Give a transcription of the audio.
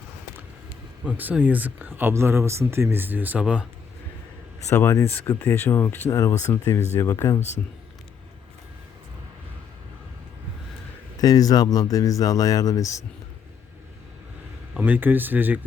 Baksana yazık. Abla arabasını temizliyor sabah. Sabahleyin sıkıntı yaşamamak için arabasını temizliyor. Bakar mısın? Temizle ablam, temizle. Allah yardım etsin. Ama ilk önce silecek.